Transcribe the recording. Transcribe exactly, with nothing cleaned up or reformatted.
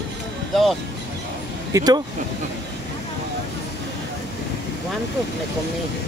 Dos. ¿Y tú? ¿Cuántos me comí?